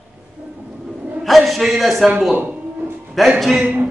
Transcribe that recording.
Her şeyiyle sembol. Belki.